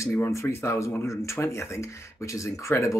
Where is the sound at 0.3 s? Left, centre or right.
Left.